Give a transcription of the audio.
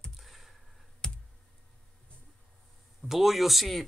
Below you'll see